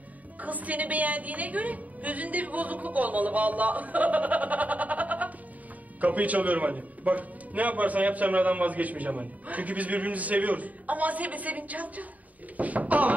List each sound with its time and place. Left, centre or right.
0.4 s a man's voice: right